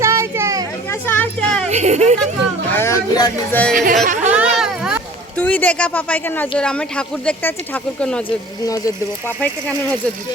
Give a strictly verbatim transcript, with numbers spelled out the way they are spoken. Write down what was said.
তুই দেখা পাপাইকে নজর, আমি ঠাকুর দেখতে আছি, ঠাকুরকে নজর নজর দেবো, পাপাইকে কেন নজর দিতে?